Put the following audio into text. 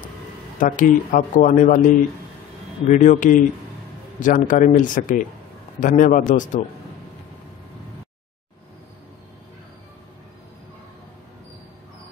ताकि आपको आने वाली वीडियो की जानकारी मिल सके। धन्यवाद दोस्तों।